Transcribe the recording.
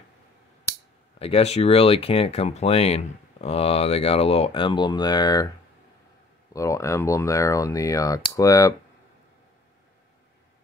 I guess you really can't complain. They got a little emblem there. Little emblem there on the clip.